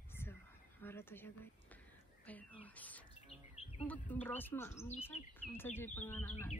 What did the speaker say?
So, mara to siya, guys. By Ross. Ambot Ross ma, sa jud pangalan.